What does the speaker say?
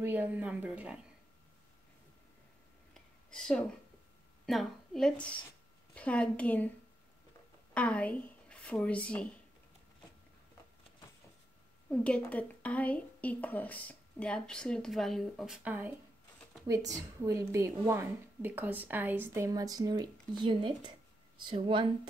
Real number line. So now let's plug in I for z. We get that I equals the absolute value of I, which will be 1 because I is the imaginary unit, so 1.